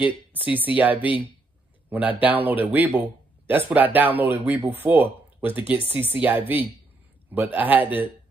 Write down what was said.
Get CCIV. When I downloaded Webull, that's what I downloaded Webull for, was to get CCIV. But I had to.